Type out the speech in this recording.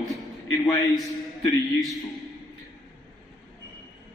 In ways that are useful.